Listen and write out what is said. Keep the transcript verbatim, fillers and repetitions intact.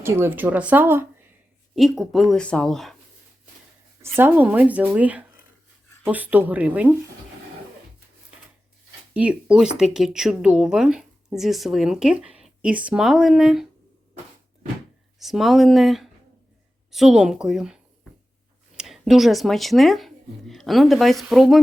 Хотіли вчора сало і купили сало. Сало ми взяли по сто гривень. І ось таке чудове зі свинки і смалене, смалене соломкою. Дуже смачне. А ну, давай спробуємо.